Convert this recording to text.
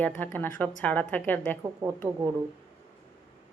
থাকে না, সব ছাড়া থাকে। আর দেখো কত গরু।